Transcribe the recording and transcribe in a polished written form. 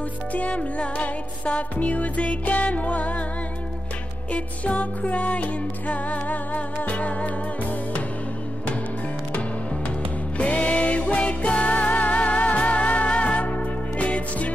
Dim lights, soft music and wine. It's your crying time. They wake up, it's